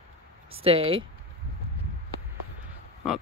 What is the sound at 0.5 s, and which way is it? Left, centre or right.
Speech, centre.